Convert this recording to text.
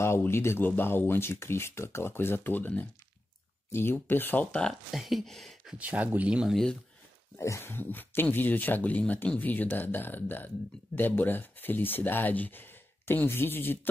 O líder global, o anticristo, aquela coisa toda, né? E o pessoal tá... O Thiago Lima mesmo. Tem vídeo do Thiago Lima, tem vídeo da Débora Felicidade, tem vídeo de